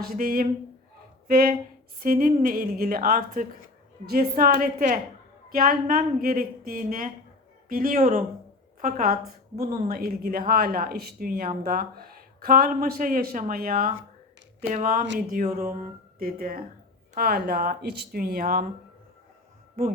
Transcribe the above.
Enerjideyim ve seninle ilgili artık cesarete gelmem gerektiğini biliyorum. Fakat bununla ilgili hala iç dünyamda karmaşa yaşamaya devam ediyorum dedi. Hala iç dünyam bu.